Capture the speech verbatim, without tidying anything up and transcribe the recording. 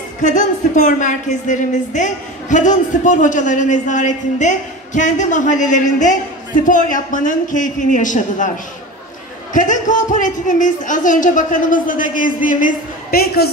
Kadın spor merkezlerimizde, kadın spor hocaları nezaretinde kendi mahallelerinde spor yapmanın keyfini yaşadılar. Kadın kooperatifimiz, az önce bakanımızla da gezdiğimiz Beykoz